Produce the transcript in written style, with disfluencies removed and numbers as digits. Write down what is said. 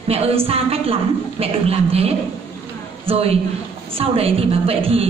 Mẹ ơi xa cách lắm, mẹ đừng làm thế. Rồi sau đấy thì bảo vậy thì.